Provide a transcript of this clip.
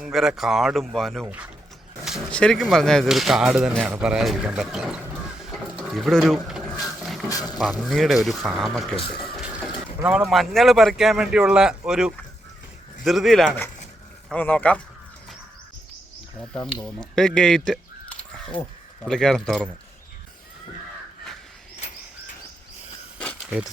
ഭയങ്കര കാടും വനവും. ശരിക്കും പറഞ്ഞാൽ ഇതൊരു കാട് തന്നെയാണ്, പറയാതിരിക്കാൻ പറ്റില്ല. ഇവിടെ ഒരു പന്നിയുടെ ഒരു ഫാമൊക്കെ ഉണ്ട്. നമ്മൾ മഞ്ഞൾ പറിക്കാൻ വേണ്ടിയുള്ള ഒരു ധൃതിയിലാണ്. നമുക്ക് നോക്കാം. കേട്ടാന്ന് തോന്നുന്നു. ഗേറ്റ് പുള്ളിക്കാരൻ തുറന്നു. ഗേറ്റ്.